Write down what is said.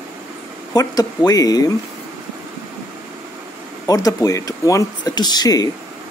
What the poem or the poet wants to say.